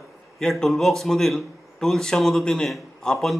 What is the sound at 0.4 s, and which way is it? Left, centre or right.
A man's voice, centre.